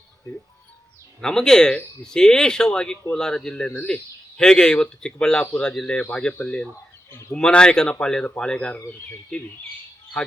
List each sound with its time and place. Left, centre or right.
1.2 s speech: centre
7.1 s speech: left
7.3 s speech: centre